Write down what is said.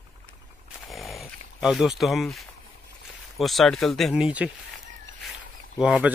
अब दोस्तों हम उस साइड चलते हैं नीचे, वहाँ पे।